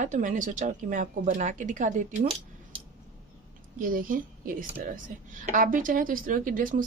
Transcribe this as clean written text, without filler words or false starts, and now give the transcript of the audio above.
तो मैंने सोचा कि मैं आपको बना के दिखा देती हूँ। ये देखें, ये इस तरह से। आप भी चाहें तो इस तरह की ड्रेस मुझसे।